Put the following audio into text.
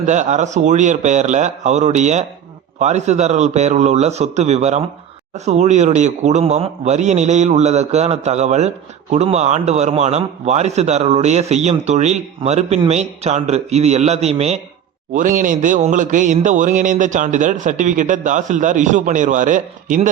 இந்த அரசு ஊழியர் பெயரில் அவருடைய வாரிசுதாரர்கள் பெயரில் உள்ள சொத்து விவரம், அரசு ஊழியருடைய குடும்பம் வறிய நிலையில் உள்ளதற்கான தகவல், குடும்ப ஆண்டு வருமானம், வாரிசுதாரர்களுடைய செய்யும் தொழில், மறுப்பின்மை சான்று, இது எல்லாத்தையுமே ஒருங்கிணைந்து உங்களுக்கு இந்த ஒருங்கிணைந்த சான்றிதழ் சர்டிஃபிகேட்டை தாசில்தார் இஷ்யூ பண்ணிடுவார். இந்த